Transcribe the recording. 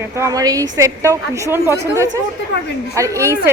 তো আমার এই সেটটাও ভীষণ পছন্দ হয়েছে। করতে পারবেন। আর এই।